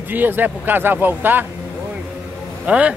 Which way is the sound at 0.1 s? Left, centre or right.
Right.